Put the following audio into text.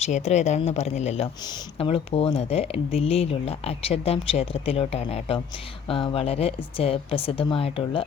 ക്ഷേത്രം ഏതാണെന്ന് പറഞ്ഞില്ലല്ലോ. നമ്മൾ പോകുന്നത് ദില്ലിയിലുള്ള അക്ഷർധാം ക്ഷേത്രത്തിലോട്ടാണ് കേട്ടോ. വളരെ പ്രസിദ്ധമായിട്ടുള്ള.